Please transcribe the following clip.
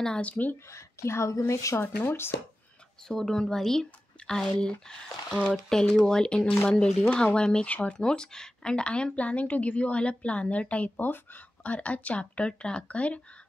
Asked me ki how you make short notes, so don't worry, I'll tell you all in one video how I make short notes. And I am planning to give you all a planner type of or a chapter tracker.